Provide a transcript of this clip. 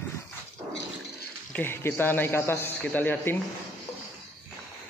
Oke, kita naik ke atas, kita lihat tim.